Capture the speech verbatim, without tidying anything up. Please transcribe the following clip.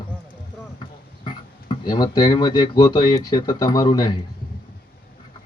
એમાં ત્રણમાંથી એક ગોતો, એક ક્ષેત્ર તમારું નહીં.